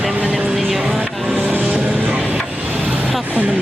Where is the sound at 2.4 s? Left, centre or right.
Right.